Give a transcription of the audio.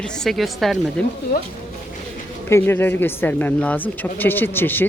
Size göstermedim. Peynirleri göstermem lazım. Çok çeşit çeşit.